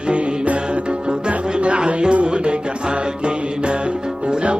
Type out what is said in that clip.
جينا، ودخل عيونك حكينا. ولو.